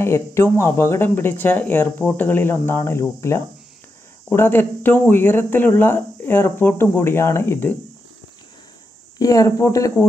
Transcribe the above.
ഏറ്റവും അപകടം പിടിച്ച എയർപോർട്ടുകളിലൊന്നാണ് ലൂക്ല. കൂടാതെ ഏറ്റവും ഉയരത്തിലുള്ള എയർപോർട്ടും കൂടിയാണ് ഇത്. ഈ എയർപോർട്ടിൽ.